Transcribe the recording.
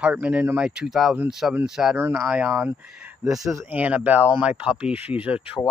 Apartment into my 2007 Saturn Ion. This is Annabelle, my puppy. She's a